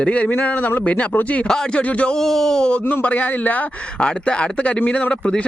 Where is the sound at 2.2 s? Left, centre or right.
Centre.